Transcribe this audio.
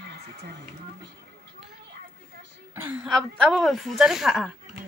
Abo bai phu chari kha.